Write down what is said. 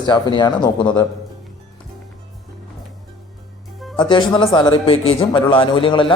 സ്റ്റാഫിനെയാണ് നോക്കുന്നത്. അത്യാവശ്യം നല്ല സാലറി പാക്കേജും മറ്റുള്ള ആനുകൂല്യങ്ങളെല്ലാം.